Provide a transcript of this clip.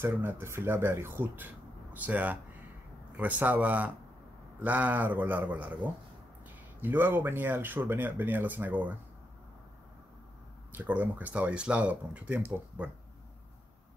Hacer una tefilá be'arijut, o sea, rezaba largo, largo, largo. Y luego venía al shul, venía a la sinagoga. Recordemos que estaba aislado por mucho tiempo. Bueno.